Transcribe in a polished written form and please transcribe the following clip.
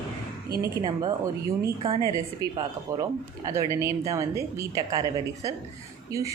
இன்றைக்கி நம்ம ஒரு யூனிக்கான ரெசிபி பார்க்க போகிறோம். அதோட நேம் தான் வந்து வீட்டக்கார வடிசல்.